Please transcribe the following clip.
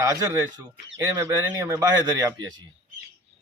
હાજર રહીશું, એની અમે બાહેધરી આપીએ છીએ.